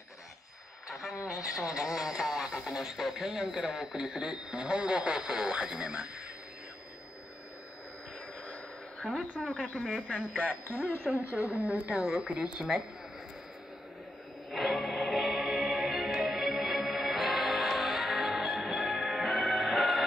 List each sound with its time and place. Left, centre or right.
0.8 s speech: centre
5.8 s speech: right
9.4 s speech: centre
10.1 s speech: right
11.3 s speech: right
11.9 s speech: centre
14.5 s music: centre
15.2 s music: centre